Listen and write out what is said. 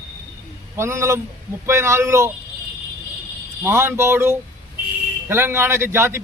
1934లో మహానుభావుడు తెలంగాణకి జాతి.